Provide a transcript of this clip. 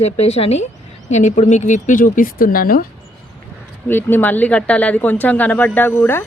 చెప్పేసి అని నేను ఇప్పుడు మీకు విప్పి చూపిస్తున్నాను. వీటిని మళ్ళీ కట్టాలి. అది కొంచెం కనబడ్డా కూడా.